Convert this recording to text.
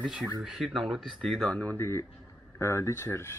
འདི་བྱེད་དུས་ཧིཊ་ནང་ལོགས་ཏིས་དེ་དང་ནི་འདི་འདི་ཆེར།